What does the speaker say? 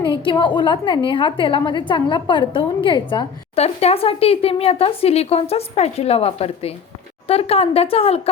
किंवा उलातण्याने हा तेलामध्ये चांगला परतवून घ्यायचा. तर त्यासाठी इथे मी आता सिलिकॉनचा स्पॅच्युला वापरते. तर कांद्याचा हलका.